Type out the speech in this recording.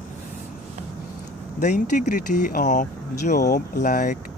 The integrity of Job, like